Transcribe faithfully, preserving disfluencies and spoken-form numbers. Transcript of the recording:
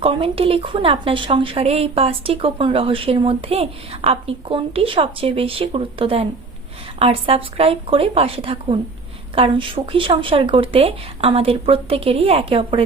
কমেন্টে লিখুন আপনার সংসারে এই পাঁচটি গোপন রহস্যের মধ্যে আপনি কোনটি সবচেয়ে বেশি গুরুত্ব দেন। আর সাবস্ক্রাইব করে পাশে থাকুন, কারণ সুখী সংসার গড়তে আমাদের প্রত্যেকেরই একে অপরের।